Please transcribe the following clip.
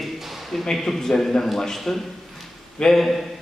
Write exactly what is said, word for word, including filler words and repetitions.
Bir mektup üzerinden ulaştı ve